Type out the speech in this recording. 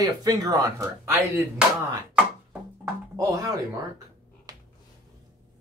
A finger on her. I did not. Oh, howdy, Mark.